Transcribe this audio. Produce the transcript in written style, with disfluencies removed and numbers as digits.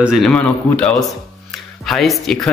Sehen immer noch gut aus. Heißt, ihr könnt